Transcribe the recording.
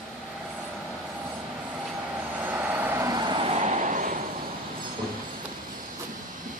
(no speech)